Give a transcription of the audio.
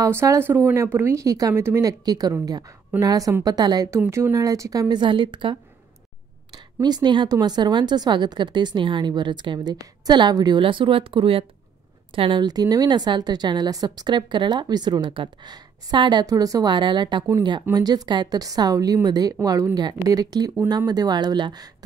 पावसाळा सुरू होण्यापूर्वी ही कामे तुम्ही नक्की करून घ्या. उन्हाळा संपत आलाय, तुमची उन्हाळ्याची कामे झालीत का? मी स्नेहा तुम्हा सर्वांचं स्वागत करते स्नेहा आणि बरंच कायमध्ये. चला व्हिडिओला सुरुवात करूयात. चॅनलवरती नवीन असाल तर चॅनलला सबस्क्राईब करायला विसरू नका. साड्या थोडंसं वाऱ्याला टाकून घ्या, म्हणजेच काय तर सावलीमध्ये वाळून घ्या. डिरेक्टली उन्हामध्ये वाळवला.